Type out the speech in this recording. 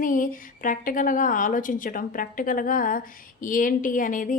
ప్రాక్టికల్గా ఆలోచించడం, ప్రాక్టికల్గా ఏంటి అనేది.